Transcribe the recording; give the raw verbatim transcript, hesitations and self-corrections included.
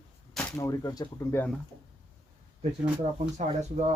नवरीकडच्या कुटुंबियांना. त्याच्यानंतर आपण साड्यासुद्धा.